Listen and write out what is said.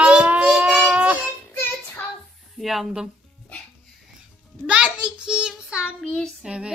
İki de çıktı. Yandım. Ben ikiyim, sen birsin. Evet.